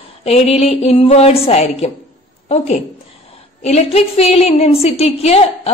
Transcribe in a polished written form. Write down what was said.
Radially inwards ആയിരിക്കും. Okay, electric field ഇന്റൻസിറ്റിക്ക്